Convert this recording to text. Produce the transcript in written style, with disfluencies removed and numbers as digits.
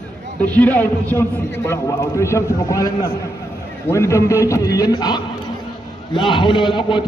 Da shi da Autan Shamsu, wa Autan Shamsu fa kwanan nan wani dambe yake yin a la haula wala quwwata.